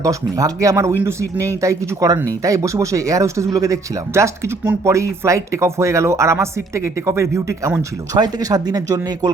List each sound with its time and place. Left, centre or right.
0.0 s speech: right
8.1 s speech: right